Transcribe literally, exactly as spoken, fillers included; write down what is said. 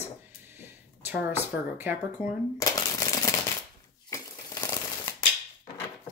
Taurus, Virgo, Capricorn.